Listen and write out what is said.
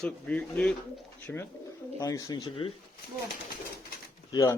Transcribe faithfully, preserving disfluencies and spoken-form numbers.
Büyüklüğü kimin? Hangisininki büyük? Bu. Yani.